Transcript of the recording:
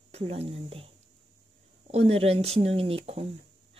불렀는데 오늘은 진웅이 니콩.